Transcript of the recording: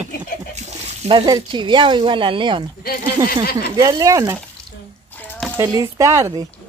Va a ser chiviado igual a Leona. ¿De Leona? Feliz tarde.